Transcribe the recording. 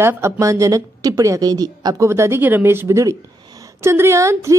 अपमानजनक टिप्पणियां कही थी। आपको बता दें कि रमेश बिधूड़ी चंद्रयान 3।